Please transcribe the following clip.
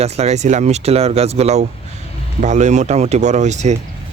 গাছ লাগাইছিলাম, মিষ্টি লাউয়ের গাছগুলাও ভালোই মোটামুটি বড় হয়েছে।